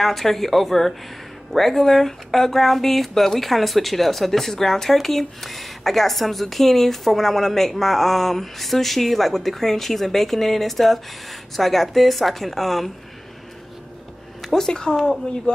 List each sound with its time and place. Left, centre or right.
0.0 s speech: centre
14.4 s speech: centre